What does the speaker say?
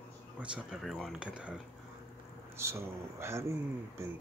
What's up everyone, ¿qué tal? So, having been